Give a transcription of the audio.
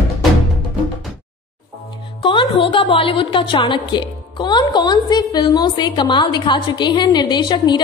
कौन होगा बॉलीवुड का चाणक्य? कौन कौन सी फिल्मों से कमाल दिखा चुके हैं निर्देशक नीरज।